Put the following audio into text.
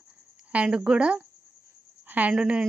హ్యాండ్కి కూడా హ్యాండ్.